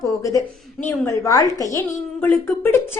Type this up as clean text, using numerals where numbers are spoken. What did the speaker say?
போகுது. நீ உங்கள் வாழ்க்கையை நீ உங்களுக்கு பிடிச்ச